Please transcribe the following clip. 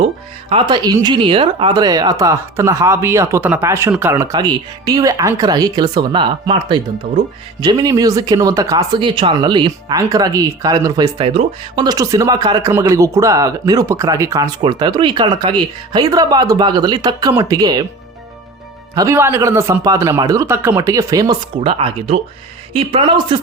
ಆತ ಇಂಜಿನಿಯರ್, ಆದರೆ ಆತ ತನ್ನ ಹಾಬಿ ಅಥವಾ ತನ್ನ ಪ್ಯಾಷನ್ ಕಾರಣಕ್ಕಾಗಿ ಟಿವಿ ಆಂಕರ್ ಆಗಿ ಕೆಲಸವನ್ನ ಮಾಡ್ತಾ ಇದ್ದಂಥವರು. ಜೆಮಿನಿ ಮ್ಯೂಸಿಕ್ ಎನ್ನುವಂಥ ಖಾಸಗಿ ಚಾನಲ್ನಲ್ಲಿ ಆಂಕರ್ ಆಗಿ ಕಾರ್ಯನಿರ್ವಹಿಸ್ತಾ ಇದ್ರು. ಒಂದಷ್ಟು ಸಿನಿಮಾ ಕಾರ್ಯಕ್ರಮಗಳಿಗೂ ಕೂಡ ನಿರೂಪಕರಾಗಿ ಕಾಣಿಸ್ಕೊಳ್ತಾ ಇದ್ರು. ಈ ಕಾರಣಕ್ಕಾಗಿ ಹೈದರಾಬಾದ್ ಭಾಗದಲ್ಲಿ ತಕ್ಕ ಮಟ್ಟಿಗೆ ಅಭಿಮಾನಿಗಳನ್ನು ಸಂಪಾದನೆ ಮಾಡಿದ್ರು, ತಕ್ಕ ಮಟ್ಟಿಗೆ ಫೇಮಸ್ ಕೂಡ ಆಗಿದ್ರು. ಈ ಪ್ರಣವ್.